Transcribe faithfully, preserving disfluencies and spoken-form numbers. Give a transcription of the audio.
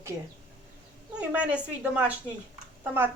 Ну і в мене свій домашній томатний.